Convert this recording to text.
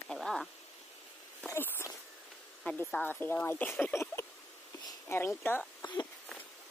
അതിസാഹസികമായിട്ട് ഇറങ്ങിക്കോ.